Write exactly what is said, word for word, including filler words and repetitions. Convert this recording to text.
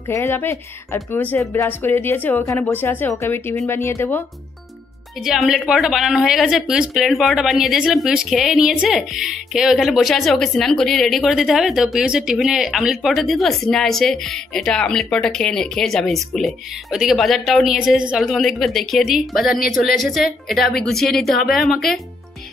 খেয়ে যাবে। আর পিয়ুষে ব্রাশ করে দিয়েছে, ও ওখানে বসে আছে, ওকে আমি টিফিন বানিয়ে দেবো। এই যে আমলেট পরোটা বানানো হয়ে গেছে, পিয়ুষ প্লেন পরোটা বানিয়ে দিয়েছিলাম, পিয়ুষ খেয়ে নিয়েছে, খেয়ে ওখানে বসে আছে, ওকে স্নান করিয়ে রেডি করে দিতে হবে। তো পিয়ুষের টিফিনে আমলেট পরোটা দিয়ে দেবো, স্নেহা এসে এটা আমলেট পরোটা খেয়ে নে খেয়ে যাবে স্কুলে। ওদিকে বাজারটাও নিয়ে এসেছে, চলো তোমাদের একবার দেখিয়ে দিই। বাজার নিয়ে চলে এসেছে, এটা আমি গুছিয়ে নিতে হবে আমাকে।